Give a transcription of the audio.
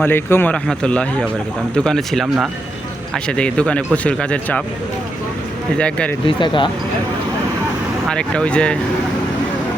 আলাইকুম রহমতুল্লাহি আবরকাত। আমি দোকানে ছিলাম না, আসে দেখি দোকানে প্রচুর কাজের চাপ। এই যে এক গাড়ি দুই চাকা, আরেকটা ওই যে।